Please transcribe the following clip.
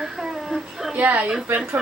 Yeah, you've been